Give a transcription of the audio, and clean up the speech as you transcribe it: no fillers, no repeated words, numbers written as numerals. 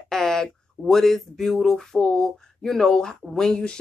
act, what is beautiful, you know, when you should